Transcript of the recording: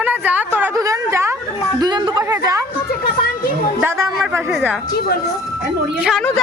না যা, তোরা দুজন যা, দুজন দুপাশে যা, দাদা আমার পাশে যা, শানু যা।